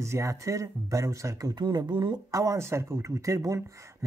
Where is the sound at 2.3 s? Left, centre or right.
Right.